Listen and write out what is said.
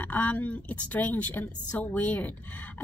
It's strange and so weird.